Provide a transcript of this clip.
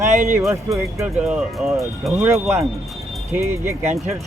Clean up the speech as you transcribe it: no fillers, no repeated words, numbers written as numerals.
બનાવેલી વસ્તુ એક તો ધૂમ્રપાનથી જે કેન્સર.